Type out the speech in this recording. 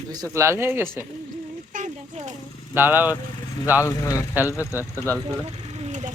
দুই চোখ লাল হয়ে গেছে। দাঁড়াও, জাল ফেলবে তো একটা জাল ফেলে।